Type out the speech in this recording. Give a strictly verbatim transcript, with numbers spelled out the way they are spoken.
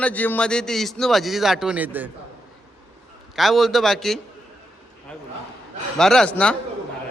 Gym मध्ये ती इसनू भाजीचीच आठवण येते. काय बोलतो बाकी? बरंच ना?